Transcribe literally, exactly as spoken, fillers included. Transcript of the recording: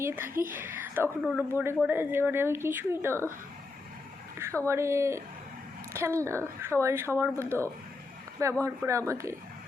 থাকি, তখন ওরা মনে করে যে মানে আমি কিছুই না, সবারই খেলনা, সবাই সবার মতো ব্যবহার করে আমাকে।